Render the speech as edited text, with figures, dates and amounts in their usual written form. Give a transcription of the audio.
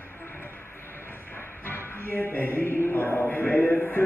Hier Berlin auf Welle.